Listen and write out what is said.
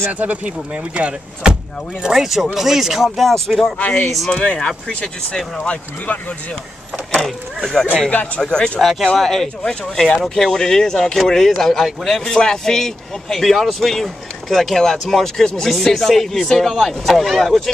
That type of people, man. We got it. Now, we Rachel, please calm down, sweetheart. Please. Hey, my man, I appreciate you saving our life. We about to go to jail. Hey, I got you. Hey. I got you. Rachel, I can't lie. Hey, Rachel, Rachel, hey, I don't care what it is. I don't care what it is. I flat fee. We'll pay. Be honest with you, because I can't lie. Tomorrow's Christmas, and you just saved me, bro. Saved our life. I can't lie. What's your